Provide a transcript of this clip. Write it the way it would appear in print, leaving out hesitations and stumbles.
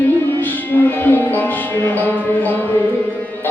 Krishna Krishna Hare Hare.